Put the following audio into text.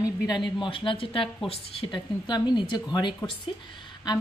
আমি বিরিয়ানির মশলা যেটা করছি সেটা কিন্তু আমি নিজে ঘরে করছি।